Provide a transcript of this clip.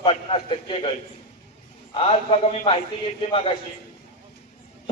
50% गळती. आज बघा, मी माहिती घेतली मागाशी.